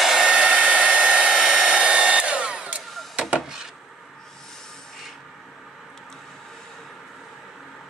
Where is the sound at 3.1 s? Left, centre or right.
Right.